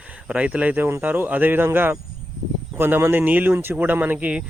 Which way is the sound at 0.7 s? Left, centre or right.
Right.